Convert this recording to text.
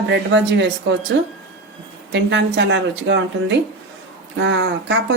Bread bajji వేసుకోవచ్చు. తినడానికి చాలా రుచిగా ఉంటుంది. కాకపోతే.